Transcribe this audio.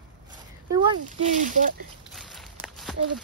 We won't do, but they're the